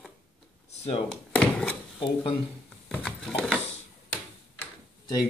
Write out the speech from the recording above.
So open the box, take